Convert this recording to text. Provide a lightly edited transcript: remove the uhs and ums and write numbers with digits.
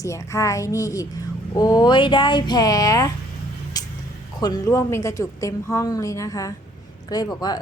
สียค่าไอ้นี่อีก โอ้ยได้แผล ขนร่วงเป็นกระจุกเต็มห้องเลยนะคะ ก็เลยบอกว่า